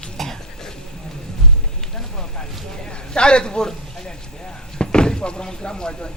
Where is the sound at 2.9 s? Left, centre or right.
Left.